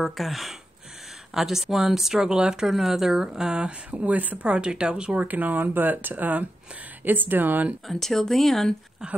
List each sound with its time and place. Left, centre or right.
0.0 s speech: centre
5.2 s speech: right
7.9 s speech: centre